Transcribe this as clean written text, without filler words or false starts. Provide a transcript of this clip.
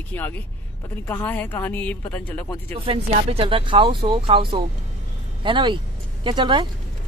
देखिए आगे पता नहीं कहाँ है कहाँ नहीं है, ये भी पता नहीं चल रहा कौन सी जगह। फ्रेंड्स यहाँ पे चल रहा है खाओ सो खाओ सो, है ना भाई? क्या चल रहा है?